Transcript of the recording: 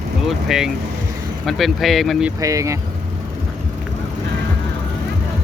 รู้เพลง มันเป็นเพลงมันมีเพลงไง